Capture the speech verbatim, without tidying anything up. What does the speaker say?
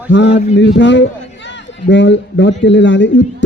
हा निर्धाव ball dot केलेला आणि.